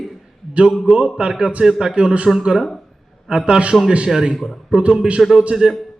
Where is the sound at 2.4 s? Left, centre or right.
Centre.